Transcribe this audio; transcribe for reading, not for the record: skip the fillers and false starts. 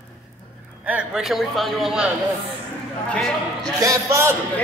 Eric, where can we find you online, man? You can't find him.